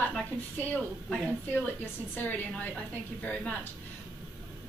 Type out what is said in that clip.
And I can feel it, your sincerity, and I thank you very much.